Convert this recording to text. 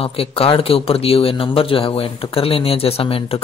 आपके कार्ड के ऊपर दिए हुए नंबर जो है वो एंटर कर लेने हैं, जैसा मैं एंटर।